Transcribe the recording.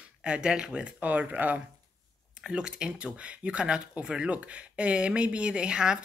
dealt with or looked into. You cannot overlook. Maybe they have